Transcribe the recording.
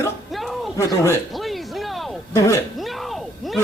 No! 왜, 너 왜? Please, no! 너 왜? No!